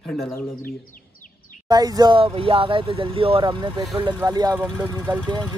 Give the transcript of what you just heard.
ठंड अलग लग रही है। गाइस भैया आ गए तो जल्दी और हमने पेट्रोल डलवा लिया। अब हम लोग निकलते हैं।